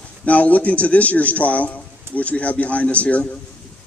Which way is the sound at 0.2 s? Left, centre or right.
Left.